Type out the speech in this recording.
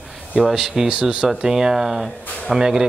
Eu acho que isso só tem a me agregar.